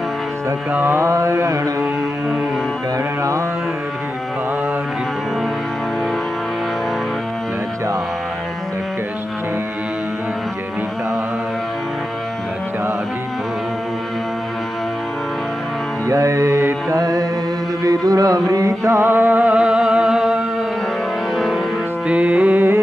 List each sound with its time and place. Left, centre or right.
0.7 s mantra: right
1.0 s mantra: right
16.1 s mantra: right
17.0 s carnatic music: right
17.8 s music: right; by 20.4 s centre
22.0 s music: centre